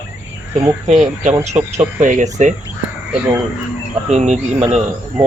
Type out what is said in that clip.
তো মুখে কেমন ছোপ ছোপ হয়ে গেছে এবং আপনি নিজে মানে।